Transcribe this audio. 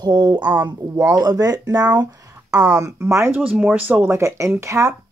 Whole wall of it now. Mine was more so like an end cap.